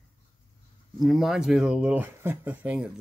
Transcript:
Reminds me of the little thing that